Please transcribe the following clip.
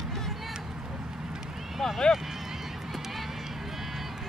Come on, Liv.